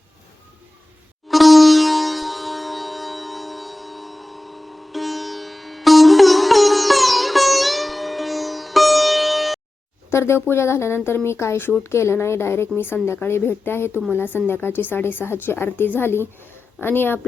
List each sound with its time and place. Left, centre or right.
1.3 s sitar: centre
10.1 s a woman's voice: left